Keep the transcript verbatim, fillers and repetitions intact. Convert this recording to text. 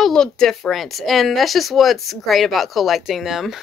Look different, and that's just what's great about collecting them.